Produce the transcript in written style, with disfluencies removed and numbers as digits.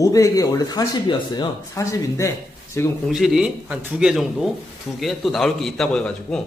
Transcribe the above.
500에 원래 40이었어요. 40인데 지금 공실이 한 2개 정도, 2개 또 나올 게 있다고 해가지고.